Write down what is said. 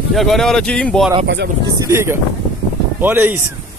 E agora é hora de ir embora, rapaziada, porque se liga. Olha isso.